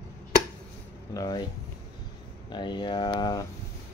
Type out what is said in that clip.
Rồi đây.